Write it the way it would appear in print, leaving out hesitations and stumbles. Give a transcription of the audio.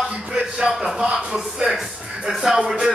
Bitch out the box for six. That's how it is.